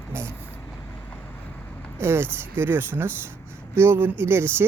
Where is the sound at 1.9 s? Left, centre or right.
Right.